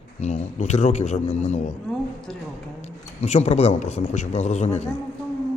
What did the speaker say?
Ну, 3 роки вже минуло. Ну, 3 роки. Ну, в чому проблема просто ми хочемо зрозуміти. Проблема в тому,